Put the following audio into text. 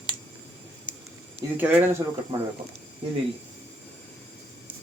ಇದು ಕೆಳಗಡೆ ಸ್ವಲ್ಪ ಕಟ್ ಮಾಡಬೇಕು. ಇಲ್ಲಿ ಇಲ್ಲಿ.